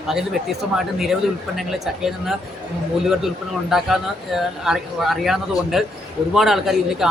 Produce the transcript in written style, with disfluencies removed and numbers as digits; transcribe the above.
അതിൽ നിന്ന് വ്യത്യസ്തമായിട്ട് നിരവധി ഉൽപ്പന്നങ്ങൾ ചക്കയിൽ നിന്ന് മൂല്യവർദ്ധിത ഉൽപ്പന്നങ്ങൾ ഉണ്ടാക്കാമെന്ന് അറിയാവുന്നതുകൊണ്ട് ഒരുപാട് ആൾക്കാർ ഇതിലേക്ക്.